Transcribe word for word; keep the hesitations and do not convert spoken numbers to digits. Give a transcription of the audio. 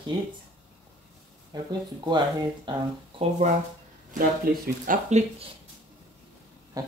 It. I'm going to go ahead and cover that place with applique.